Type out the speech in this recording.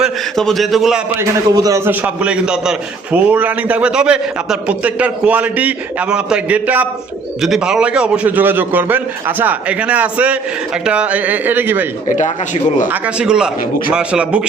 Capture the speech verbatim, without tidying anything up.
তবে যেহেতুগুলো আপনার এখানে কবুতর আছে সবগুলোই কিন্তু আপনার ফুল রানিং থাকবে। তবে আপনার প্রত্যেকটার কোয়ালিটি এবং আপনার গেট আপ যদি ভালো লাগে অবশ্যই যোগাযোগ করবেন। আচ্ছা, এখানে আছে একটা, এ- এ- এটা কি ভাই? এটা আকাশি গোল্লা। আকাশি গোল্লা, মাশাআল্লাহ, বুক।